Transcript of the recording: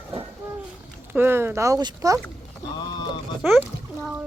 왜 나오고 싶어? 응?